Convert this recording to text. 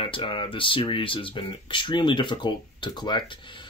This series has been extremely difficult to collect.